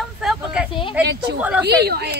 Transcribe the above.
Feo porque el tufo lo sentí.